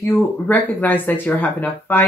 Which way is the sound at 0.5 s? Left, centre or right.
Left.